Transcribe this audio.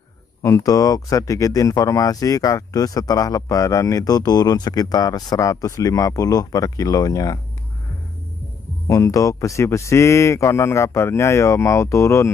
Untuk sedikit informasi, kardus setelah lebaran itu turun sekitar 150 per kilonya. Untuk besi-besi konon kabarnya ya mau turun.